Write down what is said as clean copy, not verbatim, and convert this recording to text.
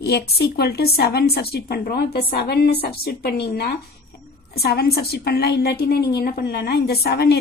X equal to 7 substitute பண்ணுறோம். இப்போ 7 substitute பண்ணிங்கன்னா, 7 சப்ஸ்டியூட் பண்ணலாம். இல்லாட்டினா நீங்கள் என்ன பண்ணலாம்னா இந்த 7.